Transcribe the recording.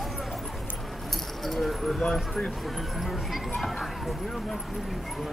Live stream.